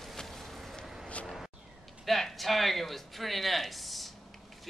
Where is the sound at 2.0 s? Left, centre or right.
Centre.